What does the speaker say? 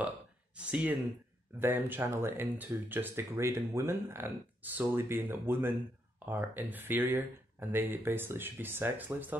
But seeing them channel it into just degrading women and solely being that women are inferior and they basically should be sex slaves to